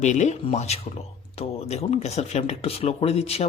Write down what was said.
বেলে মাছগুলো। তো দেখুন গ্যাসের ফ্লেমটা একটু স্লো করে দিচ্ছি।